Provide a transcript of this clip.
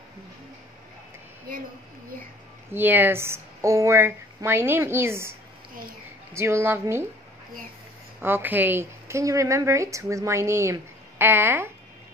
Yellow. Yeah. Yes. Or my name is. Yeah. Do you love me? Yes. Okay. Can you remember it with my name? A.